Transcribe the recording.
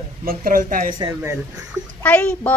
Mag-troll tayo sa ML. Hi,